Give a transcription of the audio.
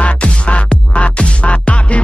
I keep.